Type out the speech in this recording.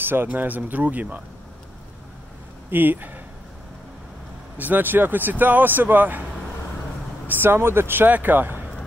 Sad, ne znam, drugima. I znači, ako će ta osoba samo da čeka.